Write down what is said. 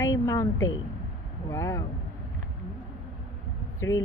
Mountain. Wow. It's really